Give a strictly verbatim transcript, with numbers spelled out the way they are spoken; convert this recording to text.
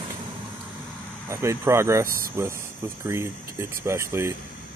I've made progress with, with Greek especially.